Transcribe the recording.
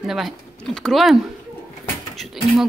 Давай, откроем. Что-то не могу.